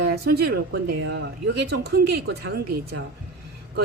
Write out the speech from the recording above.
손질을 할 건데요. 이게 좀 큰 게 있고 작은 게 있죠.